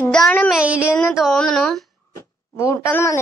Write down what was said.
ഇതാണ് മെയിലെന്ന് തോന്നുന്നു. ബൂട്ടൊന്നും.